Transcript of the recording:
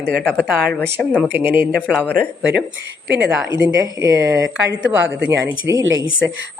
ഇത് കേട്ടോ. അപ്പോൾ താഴ്വശം നമുക്കിങ്ങനെ ഇതിന്റെ ഫ്ലവർ വരും. പിന്നെ ഇതാ ഇതിന്റെ കഴുത്ത് ഭാഗത്ത് ഞാൻ ഇച്ചിരി ലേസ്.